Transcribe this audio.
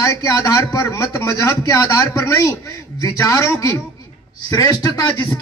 के आधार पर, मत मजहब के आधार पर नहीं, विचारों की श्रेष्ठता जिसकी।